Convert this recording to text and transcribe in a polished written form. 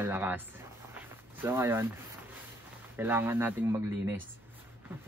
Lakas. So ngayon, kailangan nating maglinis.